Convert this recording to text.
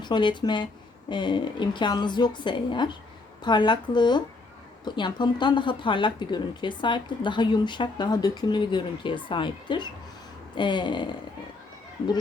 Kontrol etme imkanınız yoksa eğer parlaklığı, yani pamuktan daha parlak bir görüntüye sahiptir. Daha yumuşak, daha dökümlü bir görüntüye sahiptir.